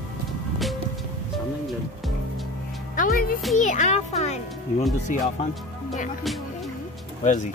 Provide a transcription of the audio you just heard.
I want to see Afan. You want to see Afan? Yeah. Where is he?